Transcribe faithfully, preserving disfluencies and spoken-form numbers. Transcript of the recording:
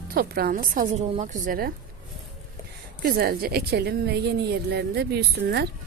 Toprağımız hazır olmak üzere. Güzelce ekelim ve yeni yerlerinde büyüsünler.